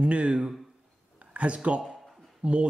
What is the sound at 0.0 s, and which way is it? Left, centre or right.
Speech, right.